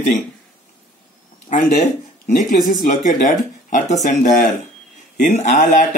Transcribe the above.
And nucleus is located at the center. In all